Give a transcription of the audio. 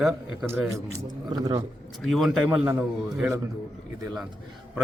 ಯಾಕಂದರೆ ಈ ಒಂದು ಟೈಮಲ್ಲಿ ನಾನು ಹೇಳೋದು ಇದೆಲ್ಲ ಅಂತ.